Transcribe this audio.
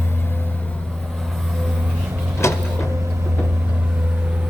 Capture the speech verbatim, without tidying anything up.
(no speech)